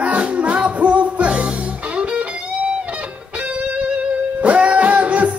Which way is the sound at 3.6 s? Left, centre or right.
Right.